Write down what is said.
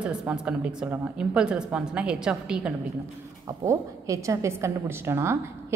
Response கண்டுபிடிக்க சொல்கிறாங்க. Impulse ரெஸ்பான்ஸ்னால் H of D கண்டுபிடிக்கணும். அப்போது H of S கண்டுபிடிச்சிட்டோன்னா.